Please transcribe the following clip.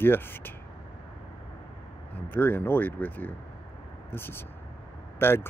Gift. I'm very annoyed with you. This is a bad.